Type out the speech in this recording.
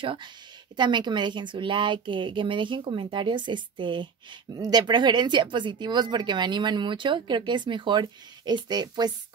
También que me dejen su like, que me dejen comentarios, de preferencia positivos, porque me animan mucho. Creo que es mejor, pues.